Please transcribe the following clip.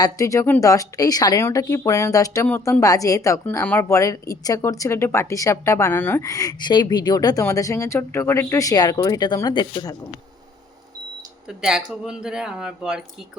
রাত্রি যখন 10টা, এই 9:30 কি 9:45 মতন বাজে, তখন আমার বরের ইচ্ছা করছিল একটু পাটিসাপটা বানানোর। সেই ভিডিওটা তোমাদের সঙ্গে ছোট্ট করে একটু শেয়ার করবো, সেটা তোমরা দেখতে থাকো। তো দেখো বন্ধুরা, আমার বর কী।